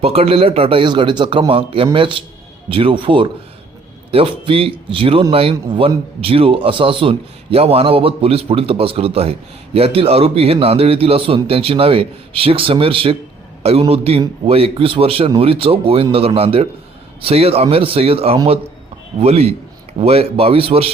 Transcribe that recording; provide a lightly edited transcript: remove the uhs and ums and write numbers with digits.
पकडलेल्या टाटा एस गाडीचा क्रमांक MH 04 FP 0910 असा असून या वाहनाबाबत पोलीस पुढील तपास करत आहे. यातील आरोपी हे नांदेड येथील असून त्यांची नावे शेख समीर शेख अयुनुद्दीन, वय 21 वर्ष, नुरी चौक, गोविंदनगर, नांदेड. सय्यद आमेर सय्यद अहमद वली, वय 22 वर्ष.